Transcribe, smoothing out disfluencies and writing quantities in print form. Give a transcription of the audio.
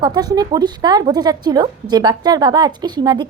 কথা শুনে পরিষ্কার বোঝা যাচ্ছিল যে বাচ্চার বাবা আজকে সীমাদি।